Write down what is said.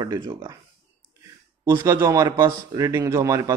Produce होगा। उसका जो हमारे पास रीडिंग जो हमारे पास।